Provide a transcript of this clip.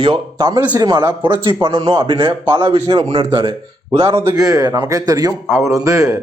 தமிழ் சினிமாவில் புரட்சி பண்ணணும் அப்படின்னு பல விஷயங்களை முன்னெடுத்தார். உதாரணத்துக்கு நமக்கே தெரியும், அவர் வந்து